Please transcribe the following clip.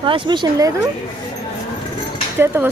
Wash machine లేదు. చేత.